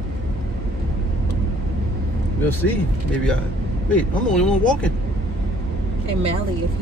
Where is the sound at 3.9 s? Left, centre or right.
Centre.